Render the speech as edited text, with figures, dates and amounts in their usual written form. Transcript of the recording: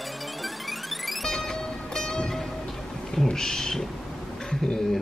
Oh shit.